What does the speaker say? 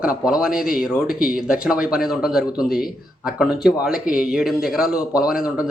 పొలం అనేది రోడ్డుకి దక్షిణ వైపు అనేది ఉండటం జరుగుతుంది. అక్కడ నుంచి వాళ్ళకి 7-8 ఎకరాలు పొలం అనేది ఉండటం.